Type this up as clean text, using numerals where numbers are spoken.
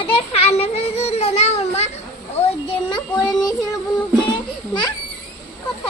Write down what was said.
আমাদের সামনে ফেলে দিল না ওর মা, ওই যে মা করে নিয়েছিল বুনুকে না কোথায়?